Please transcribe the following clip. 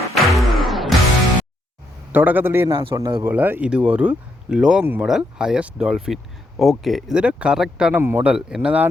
தொடக்கத்துலேயே நான் சொன்னது போல் இது ஒரு long model Hiace Dolphin. Okay, இதோட கரெக்டான மாடல் என்னதான்.